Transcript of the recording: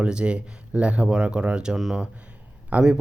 কলেজে লেখাপড়া করার জন্য। আমি।